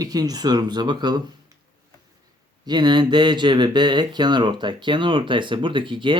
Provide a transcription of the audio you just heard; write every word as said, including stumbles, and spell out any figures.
İkinci sorumuza bakalım. Yine D C ve B E kenar ortay. Kenar ortay ise buradaki G.